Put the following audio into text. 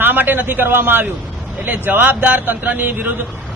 શા માટે નથી કરવામાં આવ્યું? એટલે જવાબદાર તંત્રની વિરુદ્ધ.